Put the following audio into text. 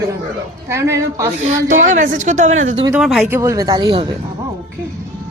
তাই না, এরকম পার্সোনাল। তোমাকে মেসেজ করতে হবে না তো, তুমি তোমার ভাইকে বলবে তাহলেই হবে। বাবা, ওকে।